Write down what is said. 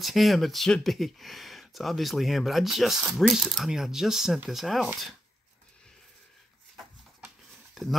It's him. It should be. It's obviously him. But I just recently, I mean, I just sent this out. Did not.